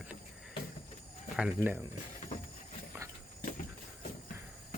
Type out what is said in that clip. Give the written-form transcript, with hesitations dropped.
1,100.